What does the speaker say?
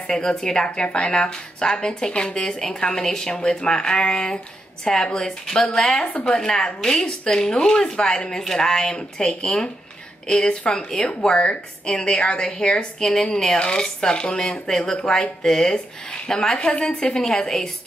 Said go to your doctor and find out. So I've been taking this in combination with my iron tablets. But last but not least, the newest vitamins that I am taking, it is from It Works, and they are the hair, skin, and nails supplements. They look like this. Now my cousin Tiffany has a